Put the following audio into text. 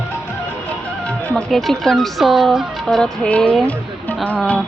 मक्याची कणसं, परत हे.